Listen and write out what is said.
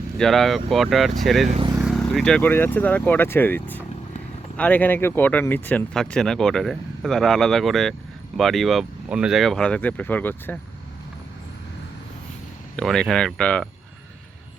যারা কোয়ার্টার ছেড়ে রিটায়ার করে যাচ্ছে তারা কোয়ার্টার ছেড়ে দিচ্ছে। আর এখানে কেউ কোয়ার্টার নিচ্ছেন, থাকছে না কোয়ার্টারে, তারা আলাদা করে বাড়ি বা অন্য জায়গায় ভাড়া থাকতে প্রেফার করছে। যেমন এখানে একটা।